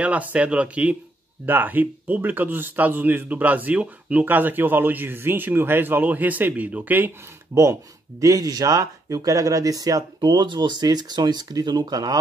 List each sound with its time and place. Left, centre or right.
0.0 s a man's voice: centre
8.2 s speech: right